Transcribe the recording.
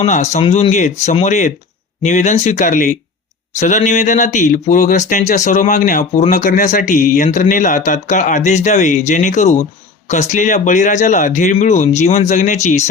भावना समजून घेत समोर येत निवेदन स्वीकारले. सदर निवेदनातील पूरग्रस्तांच्या सर्व मागण्या पूर्ण करण्यासाठी यंत्रणेला तात्काळ आदेश द्यावे, जेणेकरून खचलेल्या बळीराजाला धीर मिळून जीवन जगण्याची.